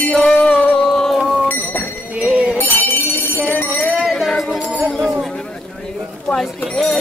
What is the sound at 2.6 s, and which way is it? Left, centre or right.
Bell, left.